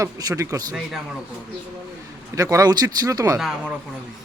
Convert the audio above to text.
সঠিক করছো? না, এটা আমার অপরাধ হয়েছে। এটা করা উচিত ছিল তোমার? না, আমার অপরাধ হয়েছে।